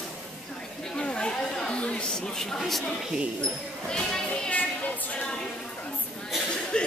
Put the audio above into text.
All right, let's see if she has to pee.